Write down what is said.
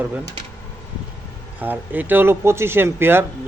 পারবেন। আর এটা হলো 25 এম্পিয়ার।